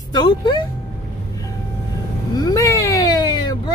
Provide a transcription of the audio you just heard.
Stupid? Man, bro.